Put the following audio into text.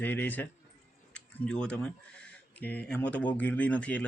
જઈ રહી છે. જુઓ તમે કે એમાં તો બહુ ગીર્દી નથી એટલે.